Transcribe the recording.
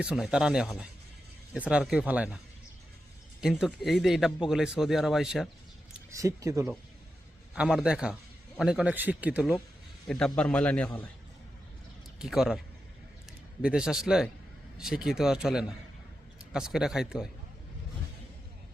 কিছু নাই, তারা নিয়ে ফেলায়, এছাড়া আর কেউ ফেলায় না। কিন্তু এই যে এই ডাব্বাগুলো সৌদি আরব আইসা শিক্ষিত লোক, আমার দেখা অনেক অনেক শিক্ষিত লোক এই ডাব্বার ময়লা নিয়ে ফেলায়। কি করার, বিদেশ আসলে শিক্ষিত আর চলে না, কাজ করে খাইতে হয়।